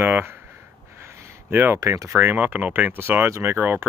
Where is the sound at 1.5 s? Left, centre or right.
Right.